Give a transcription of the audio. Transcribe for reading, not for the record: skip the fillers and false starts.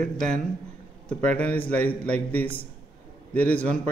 Then the pattern is like this. There is 1.